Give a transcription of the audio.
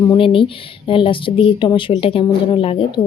মনে নেই। লাস্টের দিকে একটু আমার শরীরটা কেমন যেন লাগে, তো।